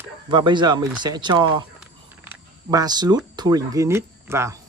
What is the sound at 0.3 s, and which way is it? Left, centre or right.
Speech, centre.